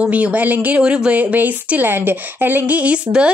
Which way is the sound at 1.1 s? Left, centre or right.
Right.